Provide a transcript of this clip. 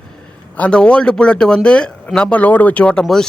அந்த old bullet வந்து நம்ம லோடு வச்சு ஓட்டும் போது.